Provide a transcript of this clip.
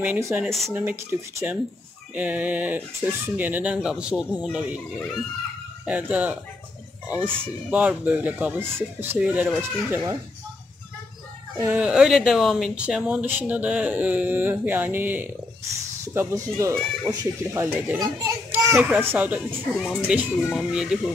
Yemeğin üzerine sinameki dökeceğim. Çözsün diye. Neden kabız oldum onu da bilmiyorum. Evde var böyle kabız, sırf bu seviyelere başlayınca var. Öyle devam edeceğim. Onun dışında da yani kabızı da o şekilde hallederim. Tekrar sahada 3 hurmam, 5 hurmam, 7 hurmam.